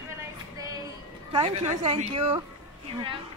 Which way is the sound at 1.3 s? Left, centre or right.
Centre.